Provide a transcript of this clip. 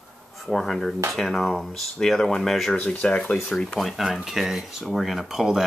410 ohms. The other one measures exactly 3.9K, so we're going to pull that.